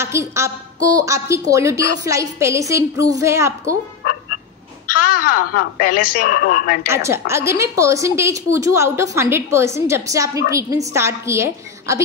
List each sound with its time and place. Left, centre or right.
0.0 s a woman's voice: centre
5.0 s a woman's voice: left
6.9 s a woman's voice: centre